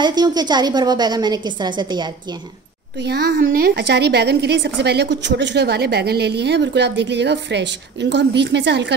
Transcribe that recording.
देती हूँ कि अचारी भरवा बैगन मैंने किस तरह से तैयार किए हैं। तो यहाँ हमने अचारी बैगन के लिए सबसे पहले कुछ छोटे छोटे वाले बैगन ले लिए हैं, बिल्कुल आप देख लीजिएगा फ्रेश। इनको हम बीच में से हल्का